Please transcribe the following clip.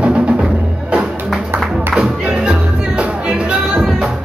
You lose it, you lose it.